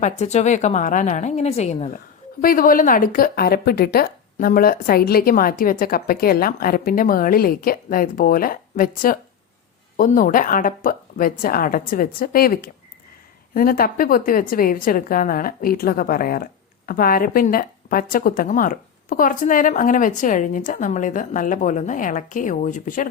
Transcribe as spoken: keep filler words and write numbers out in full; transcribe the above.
പച്ചച്ചുവയൊക്കെ മാറാനാണ് ഇങ്ങനെ ചെയ്യുന്നത്. അപ്പോൾ ഇതുപോലെ നടുക്ക് അരപ്പിട്ടിട്ട് നമ്മൾ സൈഡിലേക്ക് മാറ്റി വെച്ച കപ്പയ്ക്കയെല്ലാം അരപ്പിന്റെ മുകളിലേക്ക് ഇതുപോലെ വെച്ച് ഒന്നുകൂടെ അടപ്പ് വെച്ച് അടച്ച് വെച്ച് വേവിക്കും. ഇതിനെ തപ്പി പൊത്തി വെച്ച് വേവിച്ചെടുക്കുക എന്നാണ് വീട്ടിലൊക്കെ പറയാറ്. അപ്പോൾ അരപ്പിന്റെ പച്ചക്കുത്തങ്ങ് മാറും. അപ്പോൾ കുറച്ച് നേരം അങ്ങനെ വെച്ച് കഴിഞ്ഞിട്ട് നമ്മളിത് നല്ല പോലെ ഒന്ന് ഇളക്കി യോജിപ്പിച്ചെടുക്കും.